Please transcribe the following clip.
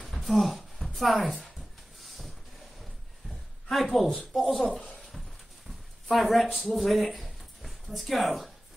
4, 5. High pulls, bottles up. 5 reps, lovely, innit? Let's go.